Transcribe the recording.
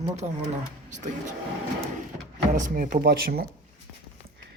Ну, там вона стоїть. Зараз ми побачимо.